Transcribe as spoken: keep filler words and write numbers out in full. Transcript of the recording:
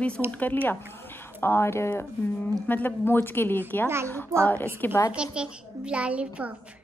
भी सूट कर लिया और मतलब मोज के लिए किया। और इसके बाद लॉलीपॉप।